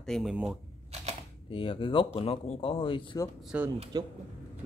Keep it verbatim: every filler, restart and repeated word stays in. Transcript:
T mười một. Thì cái gốc của nó cũng có hơi xước sơn một chút.